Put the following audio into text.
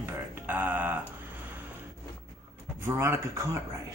Veronica Cartwright.